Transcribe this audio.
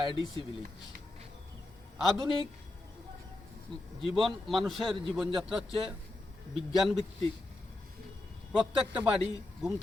ADC village. আধুনিক জীবন, মানুষের জীবনযাত্রা হচ্ছে বিজ্ঞানভিত্তিক। প্রত্যেকটা বাড়ি ঘুম।